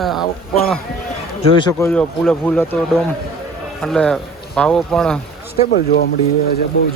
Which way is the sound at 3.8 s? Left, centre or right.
Centre.